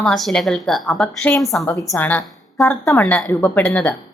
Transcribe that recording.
ശിലകൾക്ക് അപക്ഷയം സംഭവിച്ചാണ് കറുത്ത മണ്ണ് രൂപപ്പെടുന്നത്.